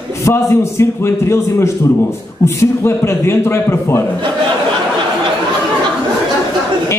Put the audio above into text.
Fazem um círculo entre eles e masturbam-se. O círculo é para dentro ou é para fora?